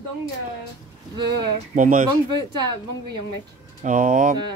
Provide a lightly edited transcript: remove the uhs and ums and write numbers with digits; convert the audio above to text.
Bon, จ้า บองเวอยังเม็ก อ๋อ